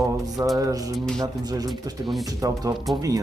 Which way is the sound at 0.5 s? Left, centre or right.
Centre.